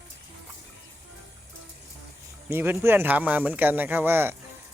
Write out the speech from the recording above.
มีเพื่อนๆถามมาเหมือนกันนะครับว่า